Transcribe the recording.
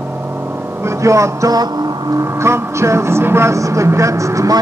With your dark, conscious breast against my